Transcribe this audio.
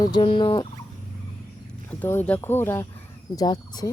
জন্য তো ওই দেখো ওরা যাচ্ছে।